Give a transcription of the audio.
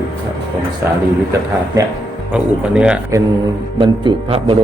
พระบรมสารีริกธาตุเนี่ยพระอุปเนี้ยเป็นบรรจุพระบร